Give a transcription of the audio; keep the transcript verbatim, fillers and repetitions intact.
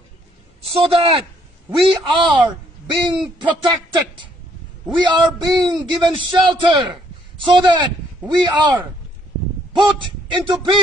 So that we are being protected. We are being given shelter so that we are put into peace.